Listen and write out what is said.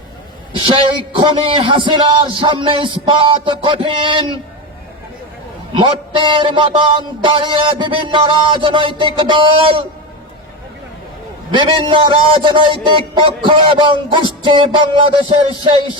সেই খুনি হাসিনার সামনে ইস্পাত কঠিন মূর্তির মতন দাঁড়িয়ে বিভিন্ন রাজনৈতিক দল, বিভিন্ন রাজনৈতিক পক্ষ এবং গোষ্ঠী বাংলাদেশের সেই।